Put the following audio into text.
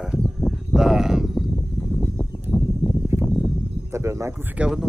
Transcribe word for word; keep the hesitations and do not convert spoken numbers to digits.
Da tabernáculo ficava no